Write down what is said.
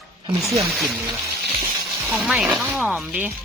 ทำไมเสื้อมันกลิ่นนี้ล่ะ ของใหม่ก็ต้องหอมดิ